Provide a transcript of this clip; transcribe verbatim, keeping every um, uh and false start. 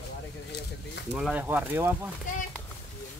No la dejó arriba, pues.